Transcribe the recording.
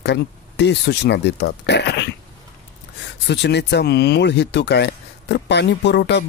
कारण ते सूचना देतात. सूचनेचा मूळ हेतू काय, तर पाणी पुरवठा.